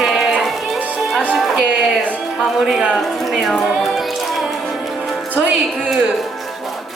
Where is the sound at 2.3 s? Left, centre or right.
Centre.